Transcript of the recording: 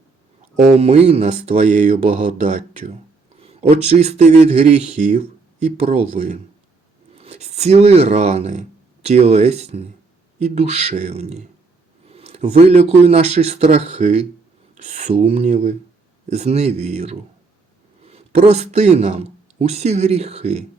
Омий нас Твоєю благодаттю, очисти від гріхів і провин, зціли рани тілесні і душевні, вилікуй наші страхи, сумніви, зневіру. Прости нам усі гріхи.